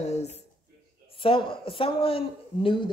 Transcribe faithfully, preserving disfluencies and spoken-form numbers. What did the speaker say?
Some someone knew.